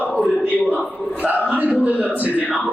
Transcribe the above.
করে দিও না। তার মানে বোঝা যাচ্ছে যে আমরা।